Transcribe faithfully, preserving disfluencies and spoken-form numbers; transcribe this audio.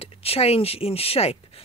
change in shape.